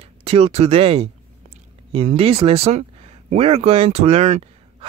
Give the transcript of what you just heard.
till today. In this lesson, we are going to learn